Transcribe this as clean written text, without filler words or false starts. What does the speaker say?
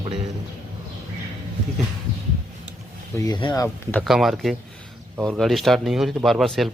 पड़ेगा, ठीक है। तो ये है, आप धक्का मार के, और गाड़ी स्टार्ट नहीं हो रही तो बार बार सेल्फ।